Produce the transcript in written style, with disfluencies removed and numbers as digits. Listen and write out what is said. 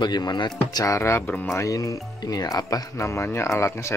Bagaimana cara bermain ini ya, apa namanya alatnya saya